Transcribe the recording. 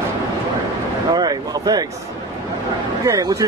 All right, well, thanks. Okay, what's your